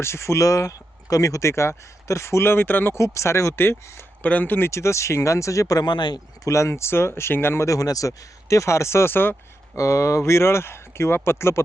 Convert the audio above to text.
वर्षी फुलं कमी होते का? तर फुलं मित्रांनो खूप सारे होते, परंतु निश्चितच शेंगांचं जे प्रमाण आहे फुलांचं शेंगांमध्ये होण्याचं ते फारसं असं विरळ किंवा पतलं.